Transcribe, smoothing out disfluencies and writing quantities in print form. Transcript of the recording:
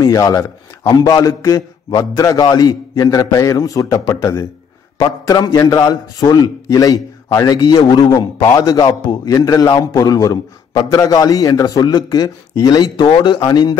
உரிமையாளர். அம்பாளுக்கு பத்ரகாளி என்ற பெயரும் சூட்டப்பட்டது. பத்திரம் என்றால் சொல், இலை, அழகிய உருவம், பாதுகாப்பு என்றெல்லாம் பொருள் வரும். பத்ரகாளி என்ற சொல்லுக்கு இலைத்தோடு அணிந்த